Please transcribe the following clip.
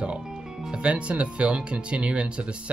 Doll. Events in the film continue into the